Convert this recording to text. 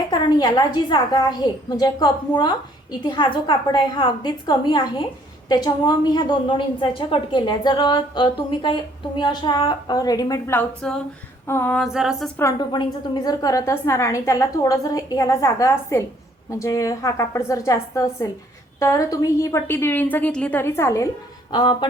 कारण याला जी जागा आहे, म्हणजे कपमुळं इथे हा जो कापड आहे हा अगदीच कमी आहे, त्याच्यामुळं मी ह्या 2-2 इंचाच्या कट केल्या. जर तुम्ही अशा रेडीमेड ब्लाऊजचं जर असंच फ्रंट ओपनिंगचं तुम्ही जर करत असणार आणि त्याला थोडं जर याला जागा असेल, म्हणजे हा कापड जर जास्त असेल, तर तुम्ही ही पट्टी 1.5 इंच घेतली तरी चालेल. पण